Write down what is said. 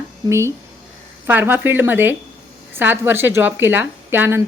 मी pharma फील्डमध्ये 7 वर्ष job केला. त्यानंतर.